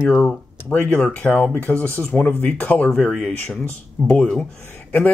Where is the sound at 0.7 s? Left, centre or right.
Left.